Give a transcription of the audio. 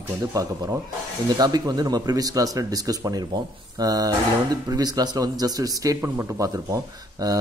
வந்து பார்க்க போகிறோம். இந்த டாபிக் வந்து நம்ம ப்ரீவியஸ் கிளாஸில் டிஸ்கஸ் பண்ணியிருப்போம். இதில் வந்து ப்ரீவியஸ் கிளாஸில் வந்து ஜஸ்ட் ஸ்டேட்மெண்ட் மட்டும் பார்த்துருப்போம்.